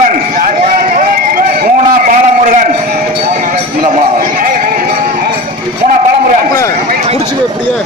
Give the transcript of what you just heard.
மூனா பாலமுருகன். மூனா பாலமுருகன். புடிச்சுக்க எப்படியே.